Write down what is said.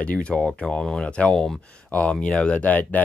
I do talk to him, I'm going to tell him, you know, that